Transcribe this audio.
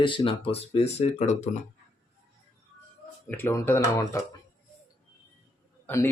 వేసిన పసుపు వేసి కడుగుతున్నా. ఇట్లా ఉంటుంది నా వంట. అన్నీ.